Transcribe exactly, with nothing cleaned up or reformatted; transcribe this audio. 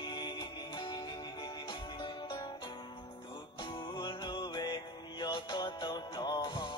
Tu cu lu ve yo có tàu nó.